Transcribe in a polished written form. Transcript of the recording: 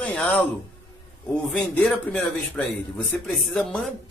Ganhá-lo ou vender a primeira vez para ele. Você precisa manter.